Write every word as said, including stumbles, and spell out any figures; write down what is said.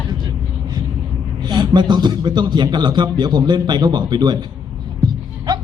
ไม่ต้องไม่ต้องเถียงกันหรอกครับ เดี๋ยวผมเล่นไปก็บอกไปด้วย